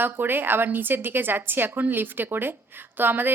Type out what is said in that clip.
করে আবার নিচের দিকে যাচ্ছি এখন লিফটে করে। তো আমাদের।